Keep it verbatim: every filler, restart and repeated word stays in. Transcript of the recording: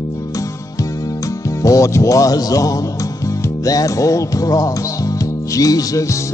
For 'twas on that old cross Jesus.